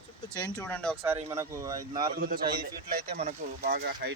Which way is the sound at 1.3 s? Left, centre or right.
Centre.